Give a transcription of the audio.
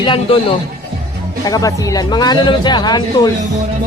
Ilan doon, no? Taga Basilan. Mga ano naman siya, hand tools.